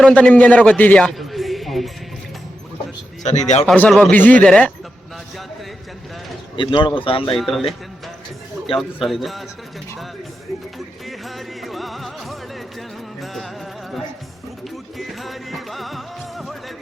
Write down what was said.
ಅಂತ ನಿಮ್ಗೆ ಏನಾರು ಗೊತ್ತಿದ್ಯಾ? ಸರ್, ಇದು ಯಾವ? ಅವ್ರು ಸ್ವಲ್ಪ ಬ್ಯುಸಿ ಇದ್ದಾರೆ. ಇದು ನೋಡ್ಬೋದು ಸರ್, ಅಲ್ಲ, ಇದರಲ್ಲಿ ಯಾವ್ದು ಸರ್ ಇದು?